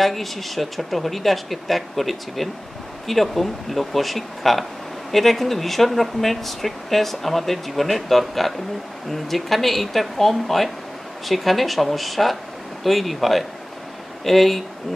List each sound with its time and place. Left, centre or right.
0.0 s speech: centre